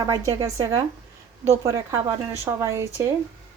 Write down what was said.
বাজ্যা গেছে গা, দুপুরে খাবার সবাই হয়েছে।